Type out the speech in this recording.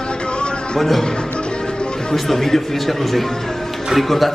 Voglio che questo video finisca così. Ricordate.